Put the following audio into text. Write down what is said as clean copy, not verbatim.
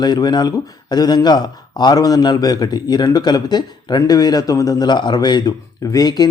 24, అదేవిధంగా 641, ఈ రెండు కలిపితే 2965 వేకెన్సీ.